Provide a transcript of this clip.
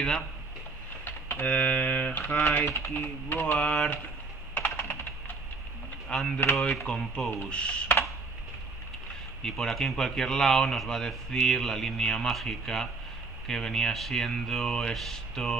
Hide keyboard Android Compose. Y por aquí en cualquier lado nos va a decir la línea mágica que venía siendo esto.